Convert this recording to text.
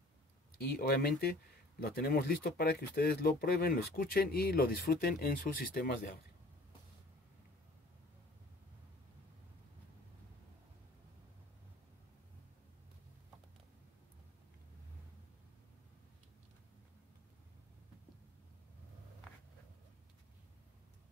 Y obviamente lo tenemos listo para que ustedes lo prueben, lo escuchen y lo disfruten en sus sistemas de audio.